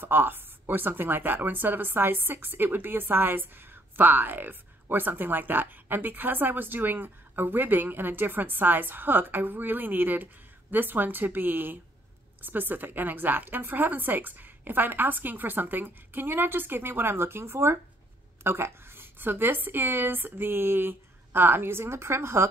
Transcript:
Off or something like that. Or instead of a size 6, it would be a size 5 or something like that. And because I was doing a ribbing and a different size hook, I really needed this one to be specific and exact. And for heaven's sakes, if I'm asking for something, can you not just give me what I'm looking for? Okay, so this is the, I'm using the Prym hook.